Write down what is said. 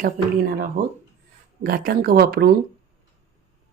आपण लिहिणार आहोत घातांक वापरून.